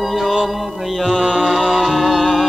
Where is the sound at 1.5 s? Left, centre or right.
Centre.